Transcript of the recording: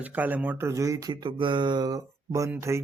કાલે મોટર જોઈ હતી તો બંધ થઈ.